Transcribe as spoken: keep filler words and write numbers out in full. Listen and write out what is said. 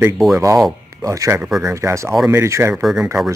Big boy of all uh, traffic programs, guys. The automated traffic program called.